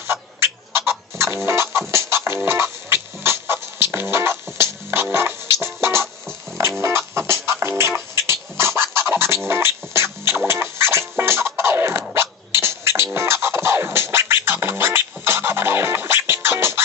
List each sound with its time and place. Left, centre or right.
0.0 s chicken: right
5.1 s music: right